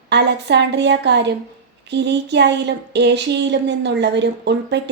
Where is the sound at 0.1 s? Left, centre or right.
Right.